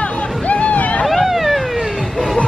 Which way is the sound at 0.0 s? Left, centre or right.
Left.